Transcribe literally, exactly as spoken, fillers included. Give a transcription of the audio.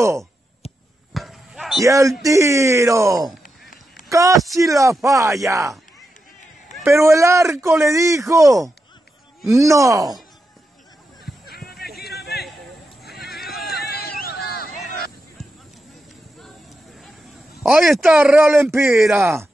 Y el tiro. Casi la falla. Pero el arco le dijo no. Ahí está Real Lempira.